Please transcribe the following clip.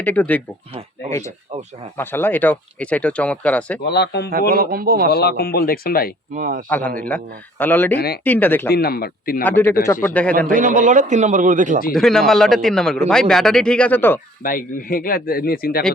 এটা একটু দেখবো। হ্যাঁ। এই যে। অবশ্যই, হ্যাঁ। মাশাআল্লাহ, এটাও এই সাইডটাও চমৎকার আছে। গলা কম্বল, গলা কম্বল, গলা কম্বল দেখছেন ভাই? আলহামদুলিল্লাহ। তাহলে অলরেডি মানে তিনটা দেখলাম। 3 নাম্বার, 3 নাম্বার। আর দুইটা একটু চটপট দেখাই দেন ভাই। 2 নম্বর লটে 3 নম্বর গরু দেখলাম। 2 নাম্বার লটে 3 নাম্বার গরু। ভাই, ব্যাটারি ঠিক আছে তো? ভাই, এগুলা নিয়ে চিন্তা।